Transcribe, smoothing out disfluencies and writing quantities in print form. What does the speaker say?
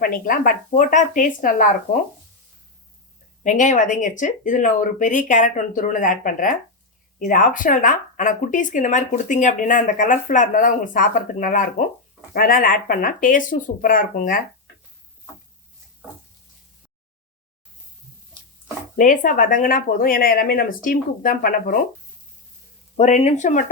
பண்ணிக்கலாம். பட் போட்டால் டேஸ்ட் நல்லாயிருக்கும். வெங்காயம் வதங்கிடுச்சு. இதில் நான் ஒரு பெரிய கேரட் ஒன்று துருவனதை ஆட் பண்ணுறேன். இது ஆப்ஷனல் தான். ஆனால் குட்டீஸ்க்கு இந்த மாதிரி கொடுத்தீங்க அப்படின்னா அந்த கலர்ஃபுல்லாக இருந்தால் தான் உங்களுக்கு சாப்பிட்றதுக்கு நல்லாயிருக்கும். அதனால் ஆட் பண்ணால் டேஸ்ட்டும் சூப்பராக இருக்குங்க. லேசாக வதங்கினா போதும். ஏன்னா எல்லாமே நம்ம ஸ்டீம் குக் தான் பண்ண போகிறோம். ஒரு 2 நிமிஷம் மட்டும்.